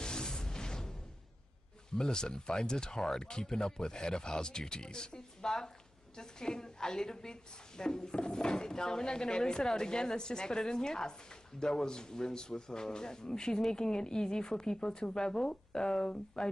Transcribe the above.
Millicent finds it hard keeping up with head of house duties. Sits back, just clean a little bit, then sit down. So we're not going to rinse it out again. Let's just put it in here. Task. That was rinsed with. She's making it easy for people to rebel. I